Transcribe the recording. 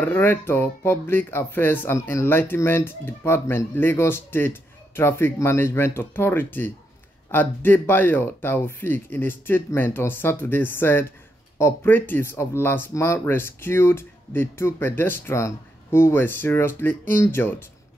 Director, Public Affairs and Enlightenment Department, Lagos State Traffic Management Authority, Adebayo Taofiq, in a statement on Saturday said operatives of LASTMA rescued the two pedestrians who were seriously injured.